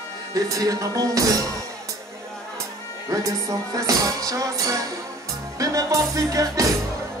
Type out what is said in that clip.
If you no moving, Reggae Sumfest man chosen. Me never forget this.